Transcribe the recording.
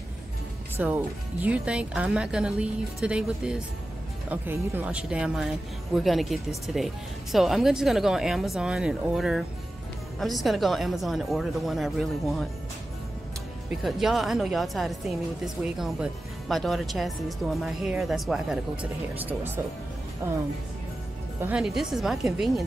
So you think I'm not gonna leave today with this? Okay, you done lost your damn mind. We're gonna get this today. So I'm just gonna go on Amazon and order. I'm just gonna go on Amazon and order the one I really want. Because y'all, I know y'all tired of seeing me with this wig on, but my daughter Chastity is doing my hair. That's why I gotta go to the hair store. So, but honey, this is my convenience.